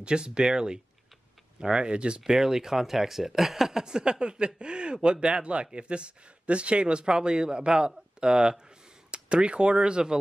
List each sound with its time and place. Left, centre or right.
0.0 s speech: centre
2.3 s speech: centre